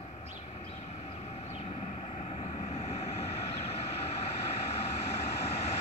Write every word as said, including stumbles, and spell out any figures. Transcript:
(no speech)